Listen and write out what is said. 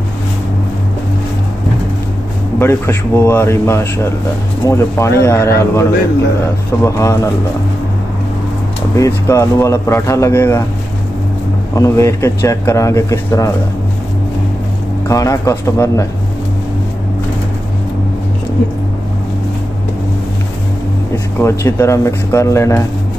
बड़ी खुशबू आ रही माशाअल्लाह, मुँह जो पानी आ रहा है हलवा वेख के, सुबहान अल्लाह। अभी इसका आलू वाला पराठा लगेगा, उन्होंने वेख के चेक करांगे किस तरह का खाना कस्टमर ने। इसको अच्छी तरह मिक्स कर लेना है।